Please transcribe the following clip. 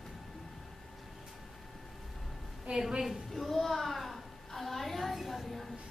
Rubén. Yo a Laia y a Adrián.